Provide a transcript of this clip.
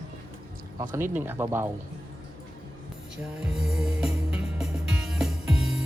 ลองสักนิดนึงอ่ะเบาๆ ใจ